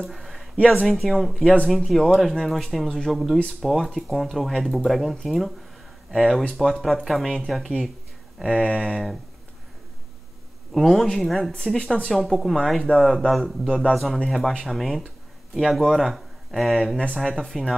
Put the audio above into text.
E às 21 e às 20 horas, né, nós temos o jogo do Sport contra o Red Bull Bragantino. O Sport praticamente aqui longe, né, se distanciou um pouco mais da zona de rebaixamento e agora nessa reta final.